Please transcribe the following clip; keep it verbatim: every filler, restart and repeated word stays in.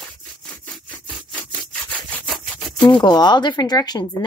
You can go all different directions, and